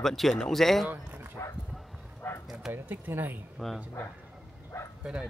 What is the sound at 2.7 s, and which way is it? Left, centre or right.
Speech, right.